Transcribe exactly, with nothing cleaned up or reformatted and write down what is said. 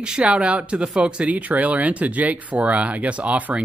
Shout out to the folks at eTrailer and to Jake for, uh, I guess, offering